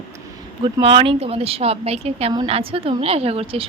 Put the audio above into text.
Good morning তোমাদের সবাইকে, কেমন আছো তোমরা? আশা করছি।